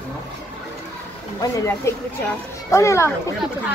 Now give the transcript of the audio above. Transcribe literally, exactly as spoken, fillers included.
Onela, take picture. Onela, take picture.